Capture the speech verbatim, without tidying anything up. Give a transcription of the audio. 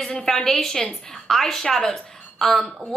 In foundations, eyeshadows, um,